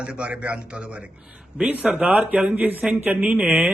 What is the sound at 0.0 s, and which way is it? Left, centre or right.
A man's voice, right.